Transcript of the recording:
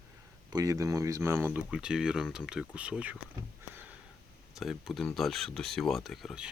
Поїдемо, візьмемо, докультивіруємо там той кусочок. Та й будемо далі досівати, коротше.